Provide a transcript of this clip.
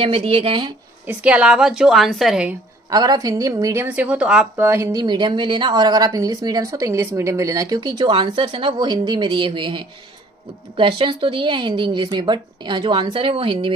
में दिए गए हैं। इसके अलावा जो आंसर है, अगर आप हिंदी मीडियम से हो तो आप हिंदी मीडियम में लेना, और अगर आप इंग्लिश मीडियम से हो तो इंग्लिश मीडियम में लेना, क्योंकि जो आंसर्स है ना वो हिंदी में दिए हुए हैं। क्वेश्चंस तो दिए हैं हिंदी इंग्लिश में, बट जो आंसर है वो हिंदी में।